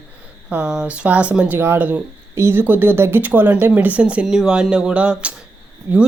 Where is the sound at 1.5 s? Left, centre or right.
Right.